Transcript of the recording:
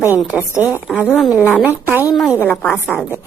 Interest. அதுவும் இல்லாமல் டைமும் இதில் பாஸ் ஆகுது.